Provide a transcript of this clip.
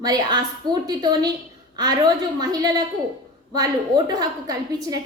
మరి ఆ స్ఫూర్తితోని ఆ రోజు మహిళలకు వాళ్ళు ఓటు హక్కు కల్పించిన.